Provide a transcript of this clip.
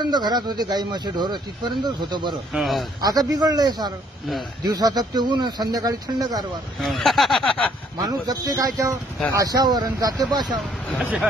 घरात होते गाई म्हशी ढोरं, तिथपर्यंतच होतं बरं. आता बिघडलंय सारं. दिवसा तपते ऊन, संध्याकाळी थंड गारवा. माणूस जगते कायच्यावर? आशावर आणि जाते बाशावर.